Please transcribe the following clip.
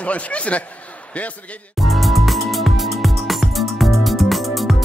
Excuse.